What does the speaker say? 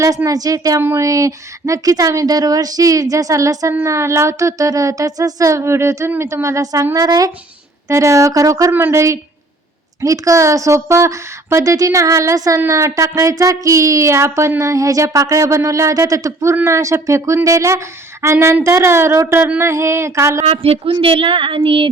लसणाचे. त्यामुळे नक्कीच आम्ही दरवर्षी जसा लसण लावतो तर त्याचाच व्हिडिओतून मी तुम्हाला सांगणार आहे. तर खरोखर मंडळी, इतकं सोपं पद्धतीनं हा लसण टाकायचा की आपण ह्या ज्या पाकळ्या बनवल्या होत्या तर पूर्ण अशा फेकून दिल्या आणि नंतर रोटरनं हे काला फेकून दिला आणि.